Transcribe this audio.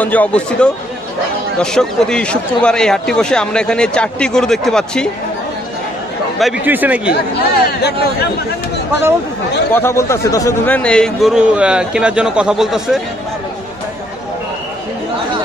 অবস্থিত। দর্শক, প্রতি শুক্রবার এই হাটটি বসে। আমরা এখানে চারটি গরু দেখতে পাচ্ছি। ভাই, বিক্রি হয়েছে নাকি? কথা বলতেছে। দর্শক দেখলেন, এই গরু কেনার জন্য কথা বলতেছে।